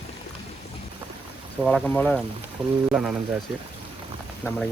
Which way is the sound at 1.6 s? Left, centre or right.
Centre.